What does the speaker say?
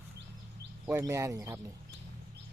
กล้วยแม่นี่ครับนี่